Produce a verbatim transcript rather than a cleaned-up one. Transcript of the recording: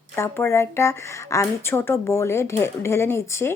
তারপর একটা আমি ছোট বোলে ঢেলে নিচ্ছি।